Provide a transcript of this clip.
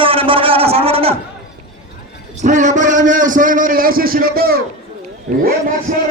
నెంబర్గా సంఘటన శ్రీ అభయాంజనేయ స్వామి వారి ఆశీస్సులతో ఓం.